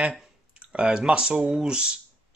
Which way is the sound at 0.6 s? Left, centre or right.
Right.